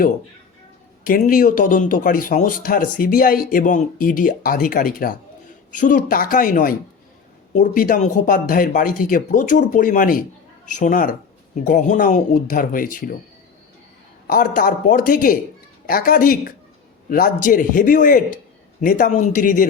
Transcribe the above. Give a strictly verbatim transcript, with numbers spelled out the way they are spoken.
কেন্দ্রীয় তদন্তকারী সংস্থার সিবিআই এবং ইডি আধিকারিকরা। শুধু টাকাই নয়, অর্পিতা মুখোপাধ্যায়ের বাড়ি থেকে প্রচুর পরিমাণে সোনার গহনাও উদ্ধার হয়েছিল। আর তারপর থেকে একাধিক রাজ্যের হেভিওয়েট নেতামন্ত্রীদের।